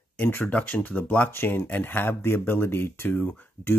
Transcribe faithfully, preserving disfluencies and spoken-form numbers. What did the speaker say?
introduction to the blockchain and have the ability to do